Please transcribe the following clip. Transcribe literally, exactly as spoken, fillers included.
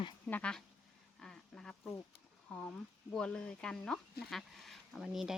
นะคะ อ่านะคะปลูกหอมบัวเลยกันเนาะนะคะ วันนี้ได้